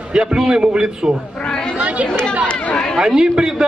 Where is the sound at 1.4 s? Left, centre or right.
Left.